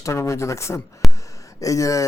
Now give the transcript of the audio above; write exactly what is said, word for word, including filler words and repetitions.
করবো। এই যে দেখছেন, এই যে।